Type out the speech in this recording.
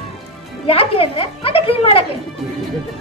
ಯಾಕೆ ಅಂದ್ರೆ ಮತ್ತೆ ಕ್ಲೀನ್ ಮಾಡಕ್ಕೆ.